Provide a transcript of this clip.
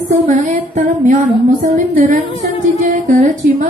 설명에 따르면 무슬림들은 선지자의 가르침을.